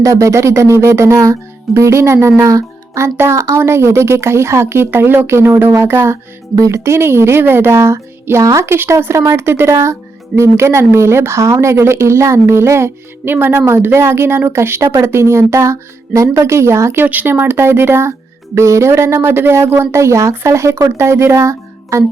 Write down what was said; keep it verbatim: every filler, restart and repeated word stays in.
ಬೆದರಿದ ನಿವೇದನ, ಬಿಡಿ ನನ್ನನ್ನ ಅಂತ ಅವನ ಎದೆಗೆ ಕೈ ಹಾಕಿ ತಳ್ಳೋಕೆ ನೋಡುವಾಗ, ಬಿಡ್ತೀನಿ ಇರಿ ವೇದ, ಯಾಕಿಷ್ಟ ಅವಸರ ಮಾಡ್ತಿದ್ದೀರಾ? ನಿಮ್ಗೆ ನನ್ನ ಮೇಲೆ ಭಾವನೆಗಳೇ ಇಲ್ಲ ಅಂದಮೇಲೆ ನಿಮ್ಮನ್ನ ಮದುವೆ ಆಗಿ ನಾನು ಕಷ್ಟಪಡ್ತೀನಿ ಅಂತ ನನ್ನ ಬಗ್ಗೆ ಯಾಕೆ ಯೋಚನೆ ಮಾಡ್ತಾ ಇದ್ದೀರಾ? ಬೇರೆಯವರನ್ನ ಮದುವೆ ಆಗುವಂತ ಯಾಕೆ ಸಲಹೆ ಕೊಡ್ತಾ ಇದ್ದೀರಾ? ಅಂತ.